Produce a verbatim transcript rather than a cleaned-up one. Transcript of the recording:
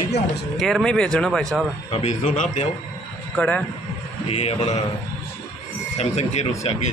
Care में ही भेजना भाई साहब। हाँ, भेज दो ना, आप दे आओ। कड़ा है। ये अपना सैमसंग केयर, उससे आगे।